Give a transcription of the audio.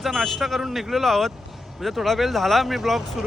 नाश्ता करून निघलेलो आहोत, म्हणजे थोडा वेळ झाला मी ब्लॉग सुरू.